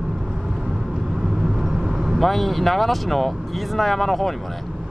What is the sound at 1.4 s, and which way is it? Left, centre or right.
Vehicle, centre.